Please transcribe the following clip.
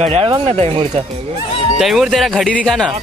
घड्याळ बघ ना तैमूरचा. तैमूर, तेरा घडी दिखा ना.